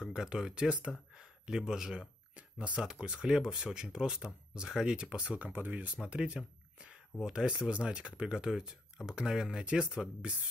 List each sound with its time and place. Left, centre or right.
0.0 s speech: centre
0.7 s speech: right
1.1 s a sound: centre
2.9 s speech: centre
5.5 s speech: right
6.0 s speech: right
8.3 s speech: centre
9.7 s speech: right